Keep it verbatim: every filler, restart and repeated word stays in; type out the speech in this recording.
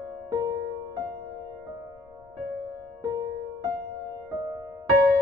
(no speech)